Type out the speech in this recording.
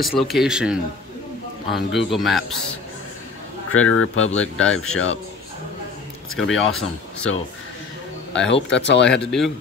This location on Google Maps, Critter Republic Dive Shop. It's gonna be awesome. So I hope that's all I had to do.